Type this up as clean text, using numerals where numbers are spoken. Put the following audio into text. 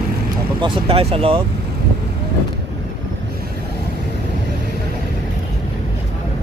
Papasok tayo sa loob.